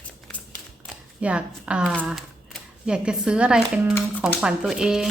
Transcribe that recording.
อยากจะซื้ออะไรเป็นของขวัญตัวเอง